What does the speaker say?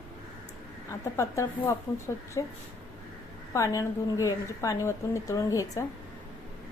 आता पातळ पोहा आपण स्वच्छ पाण्यानं धुवून घेऊया, म्हणजे पाणी वतून नितळून घ्यायचा.